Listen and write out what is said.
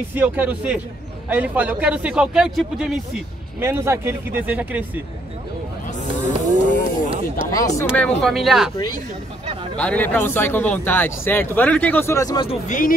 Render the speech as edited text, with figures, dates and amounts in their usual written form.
MC eu quero ser? Aí ele fala, eu quero ser qualquer tipo de MC, menos aquele que deseja crescer. É isso mesmo, família. Barulho aí pra um só e com vontade, certo? Barulho quem gostou das rimas do Vini.